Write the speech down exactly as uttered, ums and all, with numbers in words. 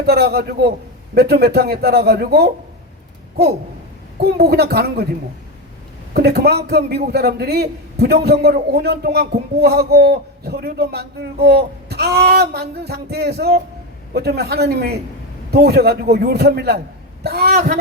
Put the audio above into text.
따라 가지고 몇 조 몇 항에 따라 가지고 그, 그 뭐 그냥 가는 거지 뭐. 근데 그만큼 미국 사람들이 부정선거를 오 년 동안 공부하고 서류도 만들고 다 만든 상태에서 어쩌면 하나님이 도우셔가지고 유월 삼 일 날 딱 하나.